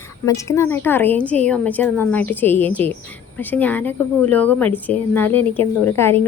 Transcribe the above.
അമ്മച്ചിക്ക് നന്നായിട്ട് അറിയുകയും ചെയ്യും, അമ്മച്ചി അത് നന്നായിട്ട് ചെയ്യുകയും ചെയ്യും. പക്ഷെ ഞാനൊക്കെ ഭൂലോകം അടിച്ച്, എന്നാലും എനിക്കെന്തോ ഒരു കാര്യങ്ങൾ.